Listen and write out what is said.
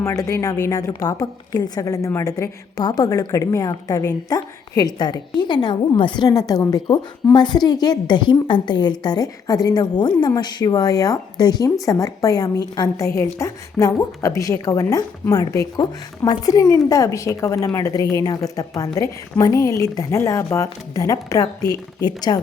ಮಾಡಿದ್ರೆ, ನಾವೇನಾದರೂ ಪಾಪ ಕೆಲಸಗಳನ್ನು ಮಾಡಿದ್ರೆ ಪಾಪಗಳು ಕಡಿಮೆ ಆಗ್ತವೆ ಅಂತ ಹೇಳ್ತಾರೆ. ಈಗ ನಾವು ಮೊಸರನ್ನು ತಗೊಬೇಕು. ಮೊಸರಿಗೆ ದಹಿಂ ಅಂತ ಹೇಳ್ತಾರೆ. ಅದರಿಂದ ಓಂ ನಮಃ ಶಿವಾಯ ದಹಿಂ ಸಮರ್ಪಯಾಮಿ ಅಂತ ಹೇಳ್ತಾ ನಾವು ಅಭಿಷೇಕವನ್ನು ಮಾಡಬೇಕು. ಮೊಸರಿನಿಂದ ಅಭಿಷೇಕವನ್ನು ಮಾಡಿದ್ರೆ ಏನಾಗುತ್ತಪ್ಪ ಅಂದರೆ ಮನೆಯಲ್ಲಿ ಧನಲಾಭ, ಧನಪ್ರಾಪ್ತಿ ಹೆಚ್ಚಾಗುತ್ತೆ.